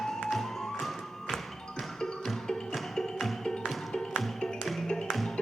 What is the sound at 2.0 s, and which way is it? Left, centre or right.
Music, centre.